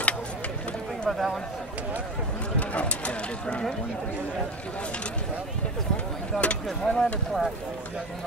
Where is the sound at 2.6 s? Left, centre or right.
Left.